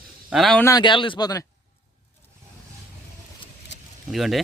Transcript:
నానా ఉన్నాను, గేర్లు తీసిపోతున్నాయి. ఇదిగోండి.